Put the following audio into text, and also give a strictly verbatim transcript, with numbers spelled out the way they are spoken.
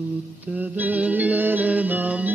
Tutte belle le mamme.